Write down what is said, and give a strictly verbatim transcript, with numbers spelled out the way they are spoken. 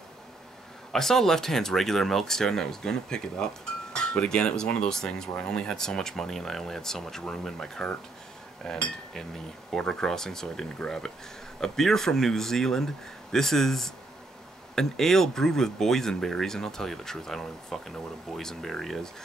I saw Left Hand's regular milk stout and I was going to pick it up, but again, it was one of those things where I only had so much money and I only had so much room in my cart and in the border crossing, so I didn't grab it. A beer from New Zealand. This is an ale brewed with boysenberries, and I'll tell you the truth, I don't even fucking know what a boysenberry is.